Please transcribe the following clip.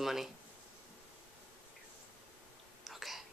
Money. Okay.